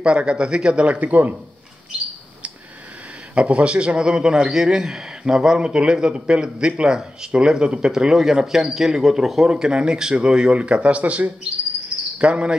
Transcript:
Παρακαταθήκη ανταλλακτικών. Αποφασίσαμε εδώ με τον Αργύρη να βάλουμε το λέβητα του πέλετ δίπλα στο λέβητα του πετρελαίου για να πιάνει και λιγότερο χώρο και να ανοίξει εδώ η όλη κατάσταση. Κάνουμε ένα